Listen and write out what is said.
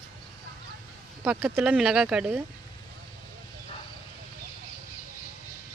பக்கத்தில் மிளகாய் காடு.